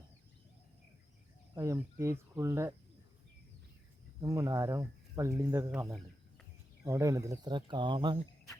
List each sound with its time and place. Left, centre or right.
1.5 s speech: centre
4.2 s speech: centre